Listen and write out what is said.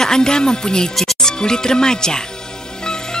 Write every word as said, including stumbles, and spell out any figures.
Anda mempunyai jenis kulit remaja.